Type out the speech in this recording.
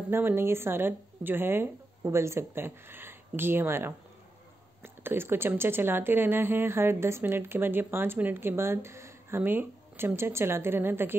वरना ये सारा जो है उबल सकता है घी हमारा। तो इसको चमचा चलाते रहना है, हर 10 मिनट के बाद या 5 मिनट के बाद हमें चमचा चलाते रहना है ताकि।